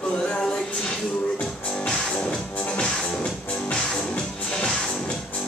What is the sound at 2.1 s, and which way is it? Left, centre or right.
Music, centre.